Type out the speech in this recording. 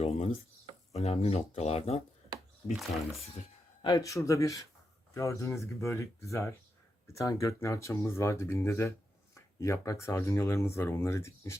Olmanız önemli noktalardan bir tanesidir. Evet, şurada bir gördüğünüz gibi böyle güzel bir tane göknar çamımız var. Dibinde de yaprak sardunyalarımız var. Onları dikmiş.